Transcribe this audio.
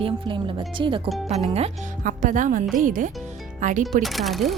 Medium ஃப்ளேமில் வச்சு இதை குக் பண்ணுங்கள். அப்போ தான் வந்து இது அடி பிடிக்காது.